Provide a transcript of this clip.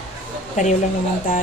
Pareho lang naman tayo.